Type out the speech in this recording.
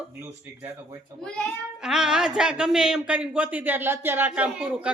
Glue stick જાય તો કોઈ તો. હા, જા, ગમે એમ કરીને ગોતી દે, એટલે અત્યારે આ કામ પૂરું કર.